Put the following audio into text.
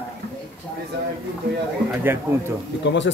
Allá al punto. ¿Y cómo se